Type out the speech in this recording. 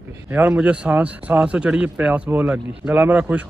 यार मुझे सांस तो चढ़ी है, प्यास बहुत लग गई, गला मेरा खुश्क।